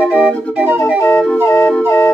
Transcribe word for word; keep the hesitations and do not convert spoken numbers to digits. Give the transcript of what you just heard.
(no speech)